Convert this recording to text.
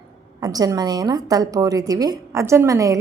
ಅಜ್ಜನ ಮನೆಯನ್ನು ತಲುಪೋರಿದ್ದೀವಿ. ಅಜ್ಜನ ಮನೆಯಲ್ಲಿ.